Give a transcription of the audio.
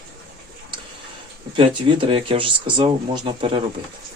5 відер, як я вже сказав, можна переробити.